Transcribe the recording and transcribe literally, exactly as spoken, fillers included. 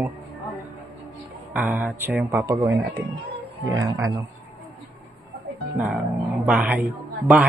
At siya yung papagawin natin. Yung ano, ng bahay. Bahay.